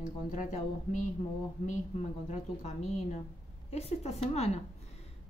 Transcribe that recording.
Encontrate a vos mismo, vos misma, encontrar tu camino. Es esta semana.